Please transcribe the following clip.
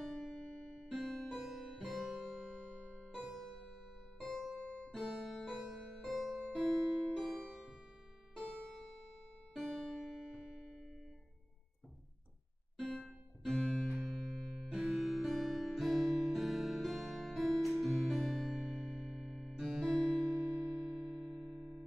(no speech)